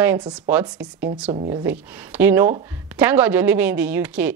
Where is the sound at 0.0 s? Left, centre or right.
Centre.